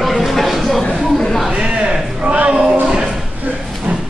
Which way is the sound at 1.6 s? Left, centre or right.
Right.